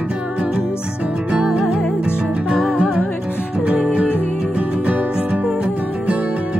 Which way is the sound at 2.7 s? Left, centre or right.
Right.